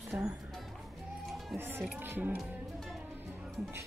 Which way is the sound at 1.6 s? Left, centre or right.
Right.